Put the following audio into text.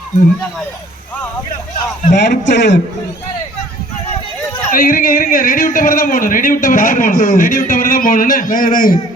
தற்செயல். இருங்க இருங்க, ரெடி விட்ட மாதிரி தான் போகணும். ரெடி விட்ட மாதிரி தான் போகணும். ரெடி விட்ட மாதிரி தான் போகணும்னு. டேய், டேய்.